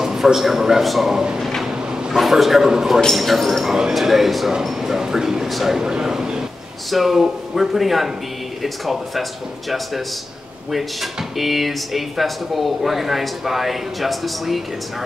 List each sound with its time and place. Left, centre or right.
0.0 s a man's voice: centre
1.1 s speech: centre
1.6 s vehicle: centre
2.1 s a man's voice: centre
3.2 s a man's voice: centre
5.8 s a man's voice: centre
6.9 s speech: centre
10.7 s speech: centre